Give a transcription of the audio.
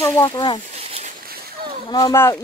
For a walk around. I don't know about